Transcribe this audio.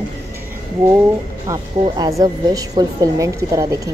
वो आपको as a wish fulfilment की तरह देखेंगे।